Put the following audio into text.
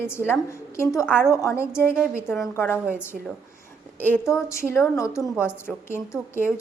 পেরেছিলাম, কিন্তু আরও অনেক জায়গায় বিতরণ করা হয়েছিল। এ তো ছিল নতুন বস্ত্র, কিন্তু কেউ।